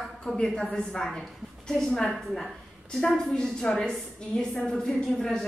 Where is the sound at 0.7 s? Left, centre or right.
Left.